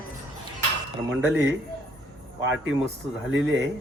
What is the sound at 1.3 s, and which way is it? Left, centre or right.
Speech, right.